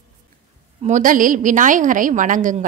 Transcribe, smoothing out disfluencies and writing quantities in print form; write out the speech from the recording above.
முதலில் விநாயகரை வணங்குங்கள்.